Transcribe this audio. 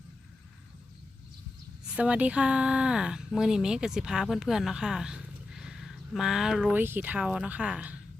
สวัสดีค่ะ มื้อนี้เมย์ก็สิพาเพื่อนๆเนาะค่ะ มาโรยขี้เถ้าเนาะค่ะ